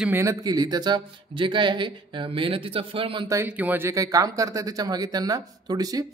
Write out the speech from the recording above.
मेहनत केली त्याचा जे काय आहे मेहनतीचं फळ म्हणता येईल किंवा जे काही काम करताय त्याच्या मागे त्यांना थोडीशी.